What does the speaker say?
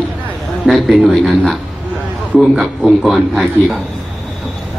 ได้เป็นหน่วยงานหลัก ร่วมกับองค์กรภาคี